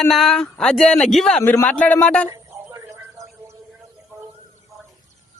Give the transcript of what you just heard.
అన్న, అజయ్ అన్న, గివా మీరు మాట్లాడే మాట.